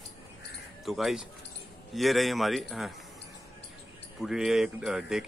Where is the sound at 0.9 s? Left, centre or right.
Centre.